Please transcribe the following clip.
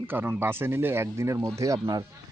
কারণ বাসে নিলে একদিনের মধ্যেই আপনার